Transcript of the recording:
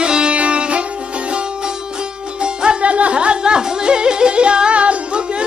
Belə həzəfliyəm bugün.